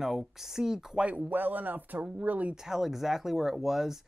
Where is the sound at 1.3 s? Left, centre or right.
Right.